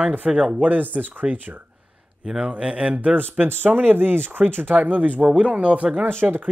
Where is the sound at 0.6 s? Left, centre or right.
Right.